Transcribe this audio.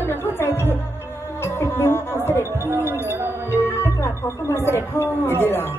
กำลังเข้าใจผิด สิบนิ้วของเสด็จพี่ ไปกราบขอขมาเสด็จพ่อ อินทิรา